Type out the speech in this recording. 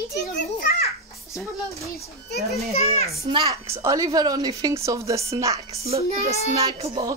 Snacks. Oliver only thinks of the snacks. Look, the snack box.